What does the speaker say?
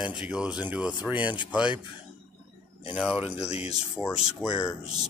And she goes into a 3-inch pipe and out into these 4 squares.